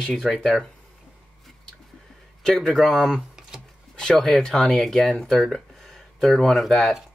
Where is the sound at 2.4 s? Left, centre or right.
Centre.